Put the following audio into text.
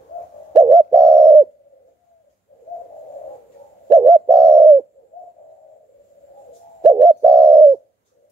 (no speech)